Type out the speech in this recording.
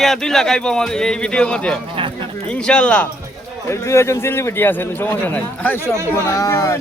2 লাখ আইবো আমার এই ভিডিওর মধ্যে ইনশাল্লাহ। এই দুইজন সেলিব্রিটি আছেন, সমস্যা নাই। সর্বনাশ।